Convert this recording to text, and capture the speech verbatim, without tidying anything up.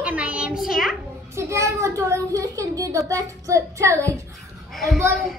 And my name's Sarah. Today we're doing who can do the best flip challenge. And one.